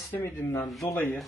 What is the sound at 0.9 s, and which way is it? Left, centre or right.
Speech, left.